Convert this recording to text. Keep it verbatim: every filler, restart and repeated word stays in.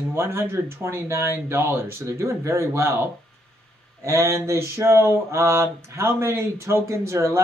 one hundred twenty-nine dollars. So they're doing very well. And they show um, how many tokens are left.